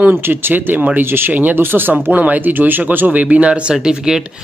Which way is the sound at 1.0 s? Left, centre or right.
Right.